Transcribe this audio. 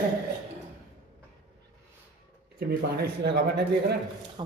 ඉතින් මේ පාන ඉස්සරහ කමක් නැද්ද ඒ කරන්නේ?